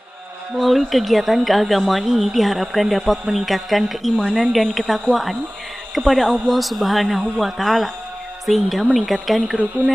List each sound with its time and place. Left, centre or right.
0.6 s speech: centre